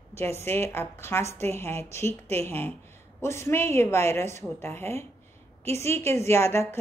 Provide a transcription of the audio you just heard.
जैसे आप खांसते हैं, छींकते हैं, उसमें ये वायरस होता है। किसी के ज़्यादा।